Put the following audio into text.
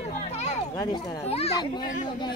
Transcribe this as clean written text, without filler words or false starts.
Gledaj šta radi. Onda nemo da.